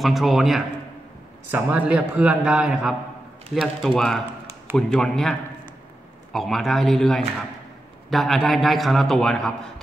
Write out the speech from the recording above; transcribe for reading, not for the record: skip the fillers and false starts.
Control เนี่ย สามารถเรียกเพื่อนได้นะครับ เรียกตัว หุ่นยนต์เนี่ยออกมาได้เรื่อยๆนะครับ ได้ครั้งละตัวนะครับ